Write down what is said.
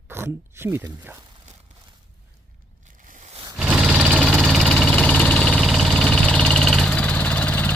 큰 힘이 됩니다.